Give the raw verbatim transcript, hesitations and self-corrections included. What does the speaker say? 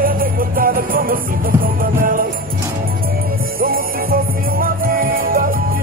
Decotada como eu sinto a falta dela, como se fosse uma vida.